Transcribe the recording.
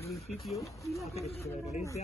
Municipio hace que se sobrecaliente.